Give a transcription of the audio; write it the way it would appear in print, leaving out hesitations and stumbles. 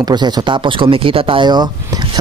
Proseso. Tapos kumikita tayo sa